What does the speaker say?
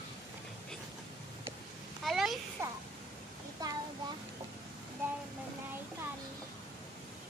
Halo Isa, kita udah menaikkan.